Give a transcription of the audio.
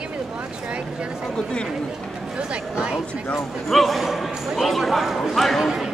Give me the box, right? Because you understand everything. It was like light. I hope she gone.